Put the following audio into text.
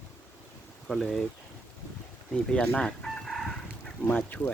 ก็เลย มีพญานาค มาช่วย